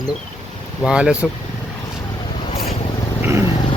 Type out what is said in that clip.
വാലസും.